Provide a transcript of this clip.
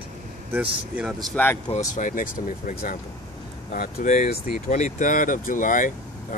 This, you know, this flag post right next to me, for example. Today is the 23rd of July.